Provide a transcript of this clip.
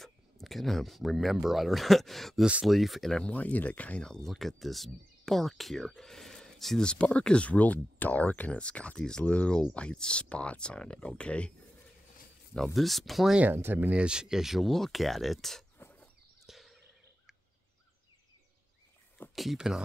I kind of remember, I don't know, this leaf, and I want you to kind of look at this bark here. See, this bark is real dark and it's got these little white spots on it, okay? Now this plant, I mean, as you look at it, keep an